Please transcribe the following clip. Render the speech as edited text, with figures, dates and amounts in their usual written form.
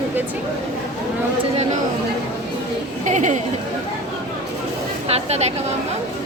ঢুকেছি, মনে হচ্ছে যেন হাতটা দেখা মাম্মা।